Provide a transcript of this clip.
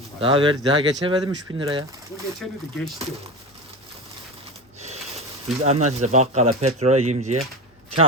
Daha verdi, daha geçemedim 3000 liraya. O geçeni de geçti o. Biz anlaşacağız bakkala, petrole, yemciye.